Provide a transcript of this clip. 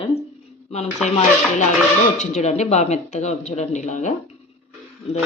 మనం సేమ్ ఆ ఇడ్లీలాగే కూడా వచ్చింది చూడండి, బాగా మెత్తగా ఉంది చూడండి ఇలాగా.